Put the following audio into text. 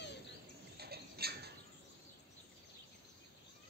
(no speech)